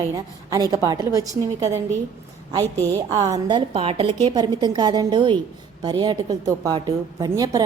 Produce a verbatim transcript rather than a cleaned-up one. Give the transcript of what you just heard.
అనేక పాటలు వచ్చినవి కదండి. అయితే ఆ అందాలు పాటలకే పరిమితం కాదండోయ్. పర్యాటకులతో పాటు వన్యప్రా.